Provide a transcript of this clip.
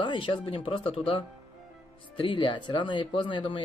И сейчас будем просто туда стрелять. Рано или поздно, я думаю,